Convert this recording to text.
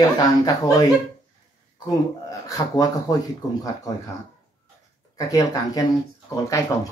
Kelkang ka khoi. Kha 9 ka khoi khit kum khat khoi kha. Ka kelkang ken kol kai kong.